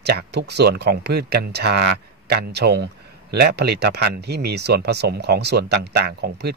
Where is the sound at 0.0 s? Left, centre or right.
Right.